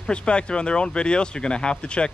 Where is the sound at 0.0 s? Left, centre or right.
Left.